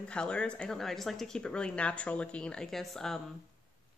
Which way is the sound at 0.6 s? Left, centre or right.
Centre.